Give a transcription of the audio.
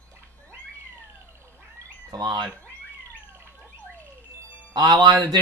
Come on. All I wanted to